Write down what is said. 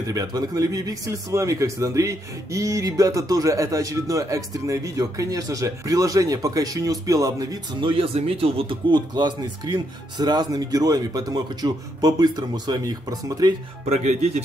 Ребят, вы на канале Pixel, с вами, как всегда, Андрей. И, ребята, тоже это очередное экстренное видео. Конечно же, приложение пока еще не успело обновиться, но я заметил вот такой вот классный скрин с разными героями, поэтому я хочу по-быстрому с вами их просмотреть, проглядеть и